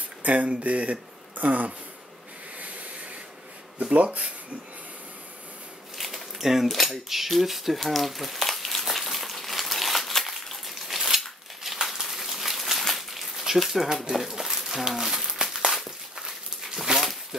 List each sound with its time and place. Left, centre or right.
0.2 s speech: right
1.3 s speech: right
3.9 s speech: right
5.9 s a sound: centre
6.7 s speech: centre
8.9 s a sound: centre
13.6 s speech: centre
14.5 s a sound: centre
16.2 s dog: centre